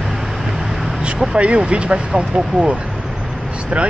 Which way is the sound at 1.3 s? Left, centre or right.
Right.